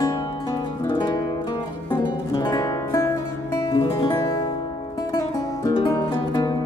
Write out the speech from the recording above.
(no speech)